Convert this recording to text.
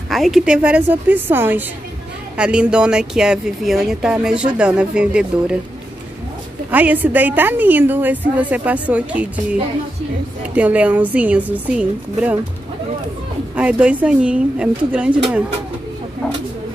Aí que tem várias opções. A lindona aqui, a Viviane, tá me ajudando, a vendedora. Ai, esse daí tá lindo. Esse que você passou aqui de... Que tem um leãozinho azulzinho, branco. Ai, 2 aninhos. É muito grande, né?